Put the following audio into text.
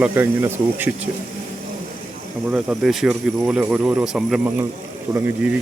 ഒക്കെ ഇങ്ങനെ സൂക്ഷിച്ച് നമ്മുടെ തദ്ദേശീയർക്ക് ഇതുപോലെ ഓരോരോ സംരംഭങ്ങൾ തുടങ്ങി.